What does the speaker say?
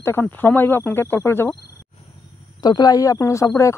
এখন ফৰ্ম আহিব, আপোনালোকে তলফালে যাব। তলফালে আহি আপোনালোকে চাব পাৰে।